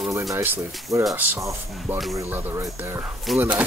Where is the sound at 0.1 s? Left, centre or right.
Right.